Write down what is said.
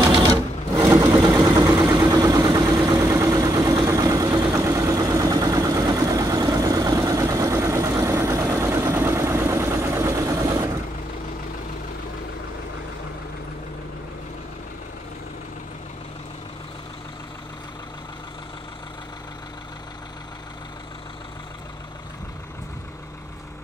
(no speech)